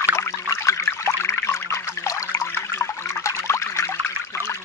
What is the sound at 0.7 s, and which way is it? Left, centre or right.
Trickle, left.